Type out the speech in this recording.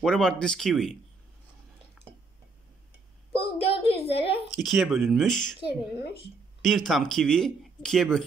What about this kiwi? Bu gördüğünüz üzere İkiye bölünmüş. İkiye bölünmüş. Bir tam kivi ikiye.